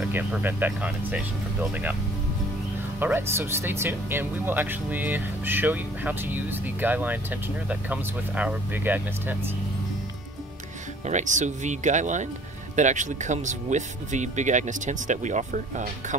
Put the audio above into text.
Again, prevent that condensation from building up. All right, so stay tuned, and we will actually show you how to use the Guyline tensioner that comes with our Big Agnes tents. All right, so the Guyline that actually comes with the Big Agnes tents that we offer